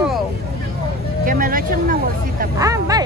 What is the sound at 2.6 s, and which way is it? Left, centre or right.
Speech, centre.